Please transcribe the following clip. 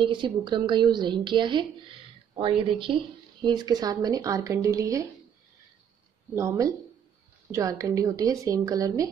किसी बुकरम का यूज़ नहीं किया है। और ये देखिए, ये इसके साथ मैंने आरकंडी ली है, नॉर्मल जो आरकंडी होती है सेम कलर में।